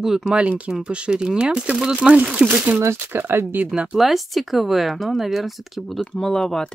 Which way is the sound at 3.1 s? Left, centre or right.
Right.